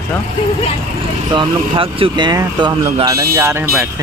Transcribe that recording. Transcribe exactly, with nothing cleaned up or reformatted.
तो, तो हम लोग थक चुके हैं, तो हम लोग गार्डन जा रहे हैं बैठने।